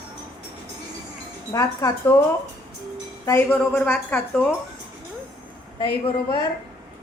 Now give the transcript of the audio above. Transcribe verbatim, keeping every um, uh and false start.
भात खातो? ताई बरोबर भात खातो? ताई बरोबर.